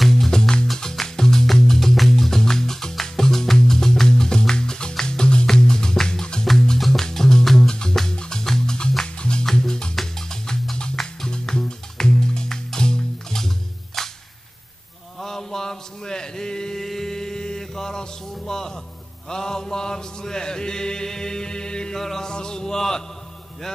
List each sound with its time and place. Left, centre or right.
0.0 s music: centre
0.3 s music: centre
15.1 s mantra: centre
16.8 s a sound: centre
19.2 s chant: centre
21.9 s music: centre